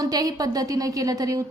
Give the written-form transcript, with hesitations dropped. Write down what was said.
कोणत्याही पद्धतीनं केलं तरी.